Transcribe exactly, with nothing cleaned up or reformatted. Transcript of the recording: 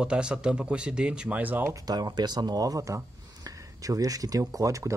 Botar essa tampa com esse dente mais alto, tá? É uma peça nova, tá? Deixa eu ver, acho que tem o código da